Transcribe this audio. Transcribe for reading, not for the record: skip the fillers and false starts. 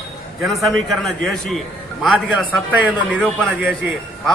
జన సమీకరణ చేసి మాదిగల సత్తా ఏందో నిరూపణ చేసి.